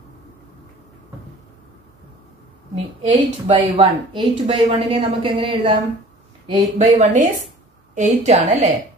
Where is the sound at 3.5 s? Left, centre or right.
Right.